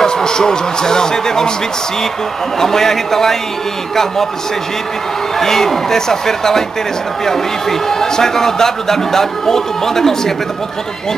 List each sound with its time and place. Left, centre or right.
0.0 s a man's voice: centre
2.6 s a man's voice: centre
5.4 s a man's voice: centre
7.9 s a man's voice: centre